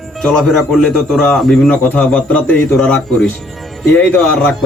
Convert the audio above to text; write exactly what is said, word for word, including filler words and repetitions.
চলাফেরা করলে তো তোরা বিভিন্ন কথাবার্তাতেই তোরা রাগ করিস, এই তো আর রাগ।